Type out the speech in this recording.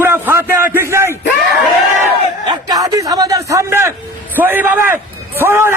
সূরা ফাতিহা ঠিক নাই? একটা হাদিস আমাদের সামনে সহিভাবে সরল।